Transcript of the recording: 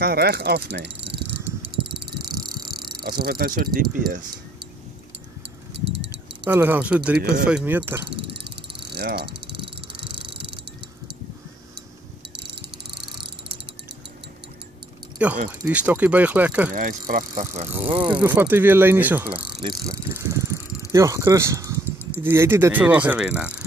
Gaan reg af, nee. Asof dit nou so diep hier is. Wel, is dan so 3.5 meter. Ja. Ja, die stokkie buig lekker. Ja, hy is pragtig hoor. Oh, Kyk hoe vat hy weer lyn hierso. Lieflik, lieflik, lieflik. Ja, Chris, jy het nie dit verwag Nee, hierdie is 'n wenner.